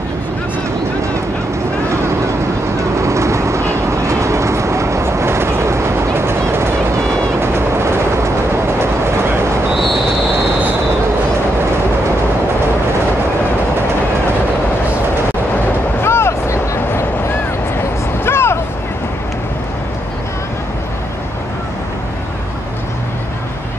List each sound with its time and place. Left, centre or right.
2.8 s vehicle: right
16.0 s a sound: left
18.2 s vehicle: left